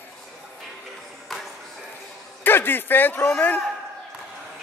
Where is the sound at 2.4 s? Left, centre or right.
Left.